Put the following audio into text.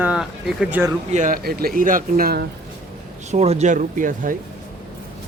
1000 રૂપિયા એટલે ઈરાકના 16,000 રૂપિયા થાય.